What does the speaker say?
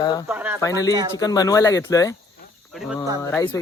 Finally chicken बनवायला घेतलंय. Rice.